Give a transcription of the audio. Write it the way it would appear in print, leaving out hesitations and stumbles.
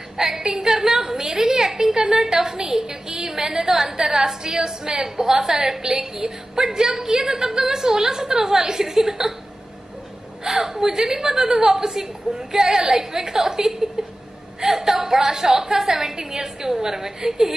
Acting करना, मेरे लिए एक्टिंग करना टफ नहीं है, क्योंकि मैंने तो अंतर्राष्ट्रीय उसमें बहुत सारे प्ले किए, बट जब किए थे तब तो मैं 16-17 साल की थी ना, मुझे नहीं पता था वापस ही घूम के आया लाइफ में कभी। तब बड़ा शौक था 17 इयर्स की उम्र में कि।